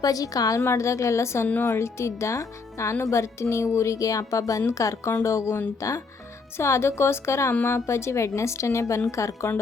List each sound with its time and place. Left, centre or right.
0.0 s a woman's voice: left
6.6 s a woman's voice: left